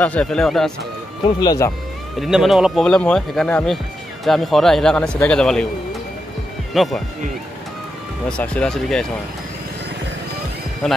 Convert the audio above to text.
আছে, এফালে অৰ্ডাৰ আছে, কোনফালে যাম? এদিনে মানে অলপ প্ৰব্লেম হয়, সেইকাৰণে আমি এতিয়া আমি সদায় আহি কাৰণে চিধাকৈ যাব লাগিব ন খোৱা। মই চিধা চিধিকৈ আহিছোঁ মানে।